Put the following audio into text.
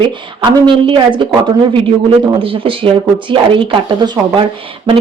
আমি মেনলি আজকে কটনের ভিডিওগুলো তোমাদের সাথে শেয়ার করছি। আর এই কার্ডটা তো সবার মানে।